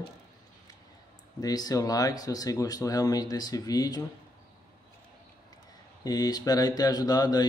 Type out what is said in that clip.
Deixe seu like se você gostou realmente desse vídeo. E espero aí ter ajudado aí.